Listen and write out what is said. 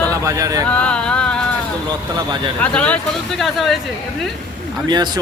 রথতলা বাজারে, একদম রথতলা বাজারে। আর দাদাভাই কত থেকে আসা হয়েছে এমনি? আমি আসছি।